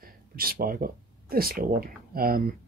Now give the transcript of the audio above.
which is why I got this little one.